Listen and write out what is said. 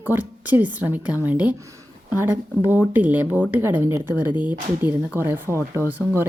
കുറച്ച് വിശ്രമിക്കാൻ വേണ്ടി അവിടെ ബോട്ടില്ലേ, ബോട്ട് കടവിന്റെ അടുത്ത് വെറുതെ പോയിട്ടിരുന്ന് കുറേ ഫോട്ടോസും കുറേ.